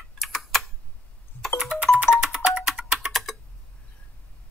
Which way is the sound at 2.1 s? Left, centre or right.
Left.